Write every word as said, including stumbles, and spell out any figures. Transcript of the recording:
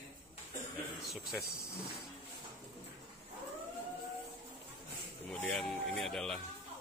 Dan sukses. Kemudian ini adalah.